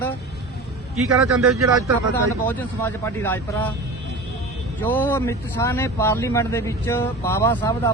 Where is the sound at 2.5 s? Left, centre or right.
Centre.